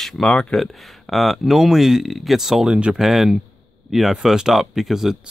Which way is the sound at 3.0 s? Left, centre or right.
Centre.